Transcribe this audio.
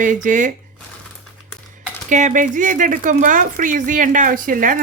Cabbage ചെയ്തെടുക്കുമ്പോൾ freeze ചെയ്യേണ്ട ആവശ്യമില്ല.